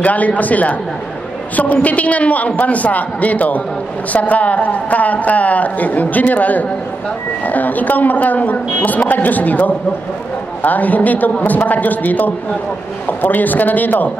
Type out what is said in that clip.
Galit pa sila. So kung titingnan mo ang bansa dito, sa in general, ikaw mas maka-Diyos dito. Hindi to, mas maka-Diyos dito. 4 years ka na dito.